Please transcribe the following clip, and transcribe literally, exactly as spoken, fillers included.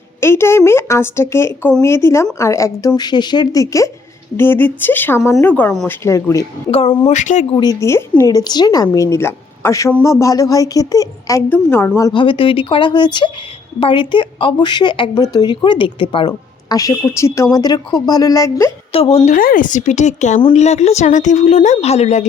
এই টাইমে আঁচটাকে কমিয়ে দিলাম আর একদম শেষের দিকে দিয়ে দিচ্ছি সামান্য গরম মশলার গুঁড়ি। গরম মশলার গুঁড়ি দিয়ে নেড়েচেড়ে নামিয়ে নিলাম। অসম্ভব ভালো হয় খেতে, একদম নর্মালভাবে তৈরি করা হয়েছে। বাড়িতে অবশ্যই একবার তৈরি করে দেখতে পারো। আশা করছি তোমাদেরও খুব ভালো লাগবে। তো বন্ধুরা, রেসিপিটি কেমন লাগলো জানাতে ভুলো না। ভালো লাগলে।